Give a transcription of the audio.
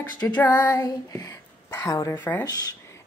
Extra dry, powder fresh.